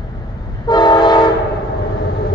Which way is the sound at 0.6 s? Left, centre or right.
Centre.